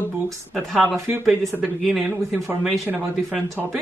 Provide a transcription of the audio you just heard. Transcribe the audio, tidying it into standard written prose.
Books that have a few pages at the beginning with information about different topics.